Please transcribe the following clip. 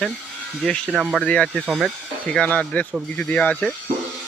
GST number দেওয়া আছে সমেত, ঠিকানা, অ্যাড্রেস সব কিছু দেওয়া আছে।